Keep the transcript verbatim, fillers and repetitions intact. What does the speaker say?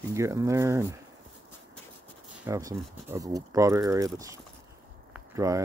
You can get in there and have some a broader area that's dry.